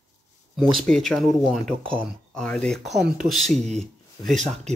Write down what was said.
Most patrons would want to come, or they come to see this activity.